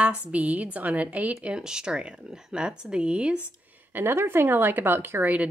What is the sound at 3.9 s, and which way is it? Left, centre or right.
Speech, right.